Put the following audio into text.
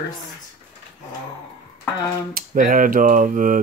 That had the